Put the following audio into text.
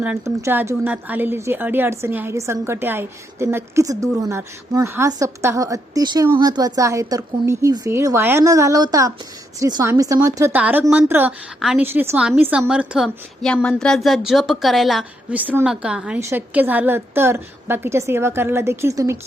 आणि तुमच्या जीवनात आलेली जी अडीअडचणी आहे, जे संकटे आहे, ते नक्कीच दूर होणार. म्हणून हा सप्ताह अतिशय महत्त्वाचा आहे. तर कोणीही वेळ वाया न घालवता श्री स्वामी समर्थ तारक मंत्र आणि श्री स्वामी समर्थ या मंत्राचा जप करायला विसरू नका. आणि शक्य झालं तर बाकीच्या सेवा करायला देखील तुम्ही.